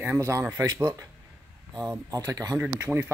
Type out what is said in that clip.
Amazon or Facebook. I'll take $125.